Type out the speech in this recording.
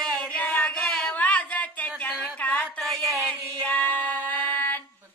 Area ग वाजते तळकात area.